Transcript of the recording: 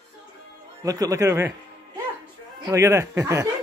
Look at over here. Yeah. Look at that.